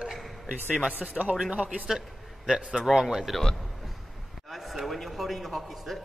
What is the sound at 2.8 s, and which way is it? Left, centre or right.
Speech, centre.